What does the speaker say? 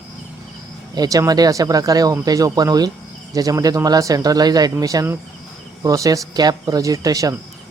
याच्यामध्ये अशा प्रकारे होमपेज ओपन होईल, ज्याच्यामध्ये तुम्हाला Centralise Admission Process CAP registration.